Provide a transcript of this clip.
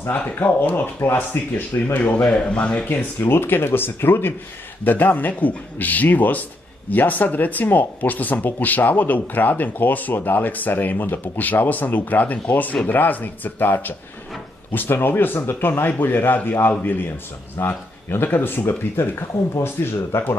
Znate, kao ono od plastike što imaju ove manekenske lutke, nego se trudim da dam neku živost. Ja sad, recimo, pošto sam pokušavao da ukradem kosu od Alexa Raymonda, pokušavao sam da ukradem kosu od raznih crtača, ustanovio sam da to najbolje radi Al Williamson, znate. I onda kada su ga pitali kako on postiže da tako